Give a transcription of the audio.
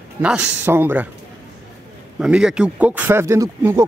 Na sombra. Meu amigo, aqui o coco ferve dentro do